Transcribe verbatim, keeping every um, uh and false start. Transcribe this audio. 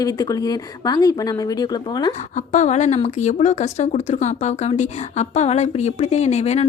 தெரிவித்துக் கொள்கிறேன். வாங்க இப்போ நம்ம வீடியோக்குள்ளே போகலாம். அப்பாவால் நமக்கு எவ்வளோ கஷ்டம் கொடுத்துருக்கோம். அப்பாவுக்காண்டி அப்பாவால் இப்படி எப்படி தான் என்னை வேணாம்னு.